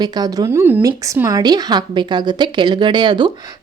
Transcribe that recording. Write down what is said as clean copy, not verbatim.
ಬೇಕಾದ್ರೂ ಮಿಕ್ಸ್ ಮಾಡಿ ಹಾಕಬೇಕಾಗುತ್ತೆ. ಕೆಳಗಡೆ ಅದು.